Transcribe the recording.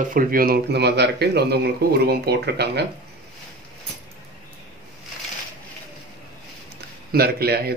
Full view வந்து உங்களுக்கு இந்த மாதிரி தான் இருக்குது. இதில் வந்து உங்களுக்கு உருவம் போட்டிருக்காங்க. இந்த இருக்கு இல்லையா?